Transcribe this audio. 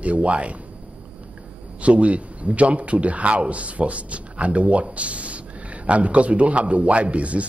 A why. So we jump to the hows first and the whats. And because we don't have the why basis,